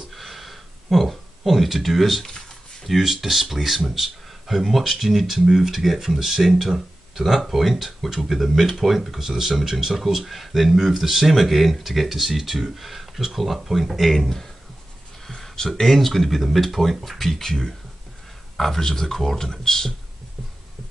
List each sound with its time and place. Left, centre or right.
0.1 s a sound: centre
3.0 s speech: centre
9.2 s speech: centre
15.2 s a sound: centre
15.5 s speech: left
15.8 s speech: centre
17.3 s speech: centre